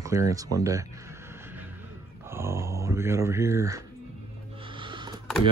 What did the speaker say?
Clearance one day. Oh, what do we got over here? We